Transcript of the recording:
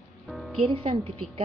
Quiere santificar.